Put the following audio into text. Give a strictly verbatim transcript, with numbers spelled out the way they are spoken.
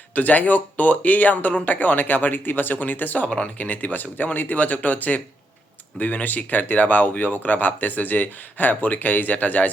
তো যাই হোক, তো এই আন্দোলনটাকে অনেকে আবার ইতিবাচকও নিতেছে, আবার অনেকে নেতিবাচক। যেমন ইতিবাচকটা হচ্ছে বিভিন্ন শিক্ষার্থীরা বা অভিভাবকরা ভাবতেছে যে হ্যাঁ, পরীক্ষায় এই যেটা যায়।